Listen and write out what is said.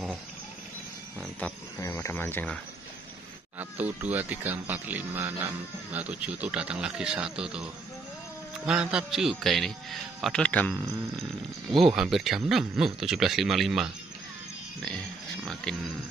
Oh, mantap, yang pada mancing lah. 1, 2, 3, 4, 5, 6, 7 tuh datang lagi satu tuh. Mantap juga ini. Padahal jam, wow, hampir jam 6, 17.55. Nih, semakin.